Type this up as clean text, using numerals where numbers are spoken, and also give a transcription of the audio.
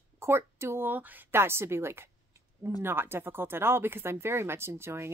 Court Duel. That should be like not difficult at all because I'm very much enjoying